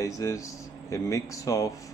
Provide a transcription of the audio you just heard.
Utilizes a mix of